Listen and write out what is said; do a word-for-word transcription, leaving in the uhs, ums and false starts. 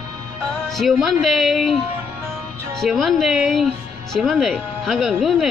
See you Monday! See you Monday! See you Monday! Hanggang Lunes.